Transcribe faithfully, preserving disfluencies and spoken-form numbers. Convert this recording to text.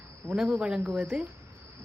உணவு வழங்குவது.